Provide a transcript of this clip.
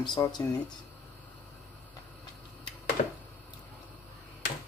Salt in it.